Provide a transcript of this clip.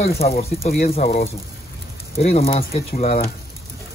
El saborcito bien sabroso. Miren nomás, qué chulada.